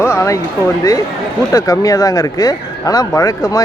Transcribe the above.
ஆனால் இப்போ வந்து கூட்டம் கம்மியாக தாங்க இருக்குது. ஆனால் வழக்கமாக.